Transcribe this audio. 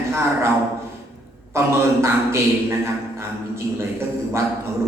ถ้าเรา ประเมินตามเกณฑ์นะครับ ตามจริงๆเลยก็คือวัดหนอง